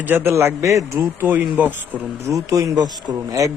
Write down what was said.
যাদের লাগবে দ্রুত ইনবক্স করুন, দ্রুত ইনবক্স করুন। এক।